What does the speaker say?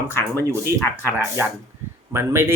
ขลังมันอยู่ที่อักขระยันต์มันไม่ได้